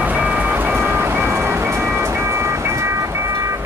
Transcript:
(no speech)